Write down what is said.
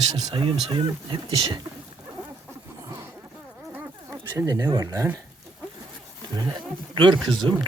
Sayıyorum sayıyorum hep dişi. Sende ne var lan? Dur, dur kızım.